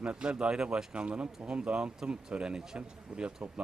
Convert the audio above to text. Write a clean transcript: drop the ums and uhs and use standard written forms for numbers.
Hizmetler Daire Başkanlığı'nın tohum dağıtım töreni için buraya toplandık.